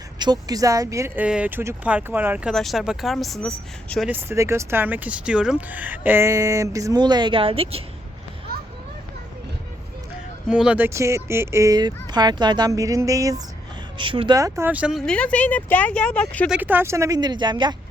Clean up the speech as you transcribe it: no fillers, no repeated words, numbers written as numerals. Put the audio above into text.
Çok güzel bir çocuk parkı var arkadaşlar. Bakar mısınız? Şöyle size de göstermek istiyorum. Biz Muğla'ya geldik. Muğla'daki bir parklardan birindeyiz. Şurada tavşan. Lina Zeynep gel gel bak, şuradaki tavşana bindireceğim gel.